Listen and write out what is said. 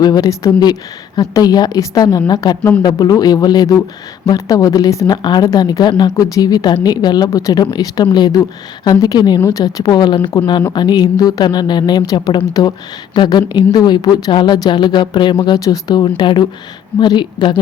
వివరిస్తుంది. అత్తయ్య ఇస్తానన్న కట్నం డబ్బులు ఇవ్వలేదు. భర్త వదిలేసిన ఆడదానిగా నాకు జీవితాన్ని వెళ్ళబుచ్చడం ఇష్టం లేదు. అందుకే నేను చచ్చిపోవాలనుకున్నాను అని ఇందు తన నిర్ణయం చెప్పడంతో గగన్ ఇందు వైపు చాలా జాలిగా ప్రేమగా చూస్తూ ఉంటాడు. మరి గగన్.